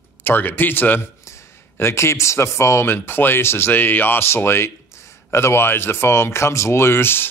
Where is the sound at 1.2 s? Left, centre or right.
Left.